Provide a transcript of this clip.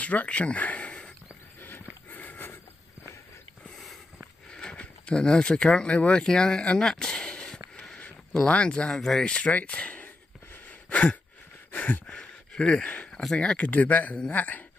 Construction. Don't know if they're currently working on it or not. The lines aren't very straight. I think I could do better than that.